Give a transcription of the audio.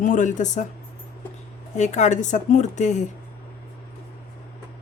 मुरल तसं एक 8 दिवसात मुरते हे.